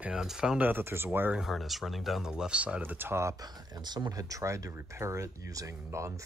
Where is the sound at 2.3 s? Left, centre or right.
Centre.